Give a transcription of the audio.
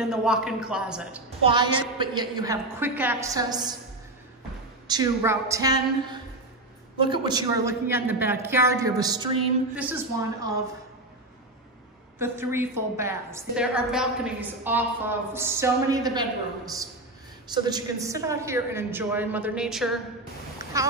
In the walk-in closet. Quiet, but yet you have quick access to Route 10. Look at what you are looking at in the backyard. You have a stream. This is one of the three full baths. There are balconies off of so many of the bedrooms so that you can sit out here and enjoy Mother Nature. How